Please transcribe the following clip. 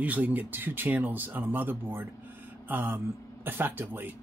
Usually you can get two channels on a motherboard effectively.